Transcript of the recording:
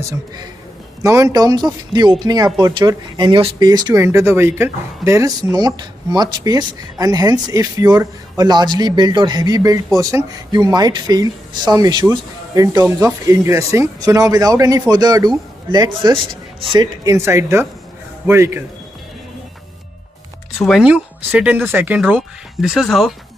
Now in terms of the opening aperture and your space to enter the vehicle, there is not much space, and hence if you're a largely built or heavy built person, you might feel some issues in terms of ingressing. So now without any further ado, let's just sit inside the vehicle. So when you sit in the second row, this is how